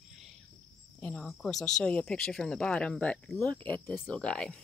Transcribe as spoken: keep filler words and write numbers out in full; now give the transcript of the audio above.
And I'll, of course I'll show you a picture from the bottom, but look at this little guy.